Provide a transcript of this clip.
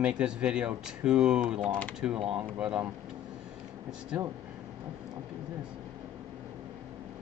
Make this video too long, but it's still, what the fuck is this?